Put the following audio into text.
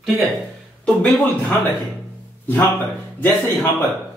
ठीक है, तो बिल्कुल ध्यान रखें यहां पर, जैसे यहां पर।